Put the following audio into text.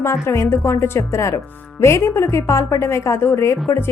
మాత్రం ఎందుకు అంటూ చెప్తున్నారు. వేధింపులకి పాల్పడమే కాదు, రేప్ కూడా.